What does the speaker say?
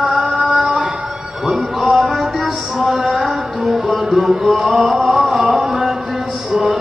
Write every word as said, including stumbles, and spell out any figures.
قد قامت الصلاة قد قامت الصلاة.